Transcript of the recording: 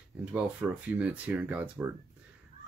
And dwell for a few minutes here in God's Word.